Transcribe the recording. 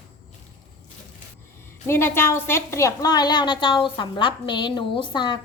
นี่นะเจ้า เสร็จเรียบร้อยแล้วนะเจ้า สำหรับเมนูซา